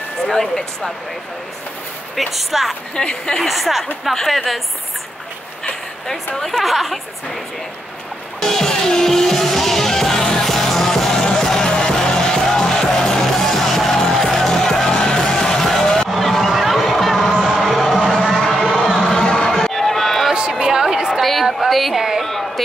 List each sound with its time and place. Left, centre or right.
0.3 s speech: centre
2.1 s a woman's voice: centre
3.0 s a woman's voice: left
3.4 s a woman's voice: centre
6.3 s a woman's voice: centre
8.4 s music: centre
16.1 s music: centre
18.6 s a sound: centre
18.9 s run: centre
20.3 s a sound: right
21.2 s a sound: centre
21.6 s music: centre
22.2 s a sound: centre